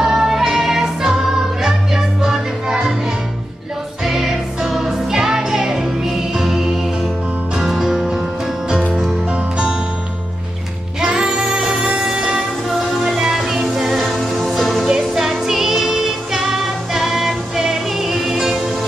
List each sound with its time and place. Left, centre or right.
0.0 s music: centre
4.0 s music: centre
9.3 s music: centre
11.0 s music: centre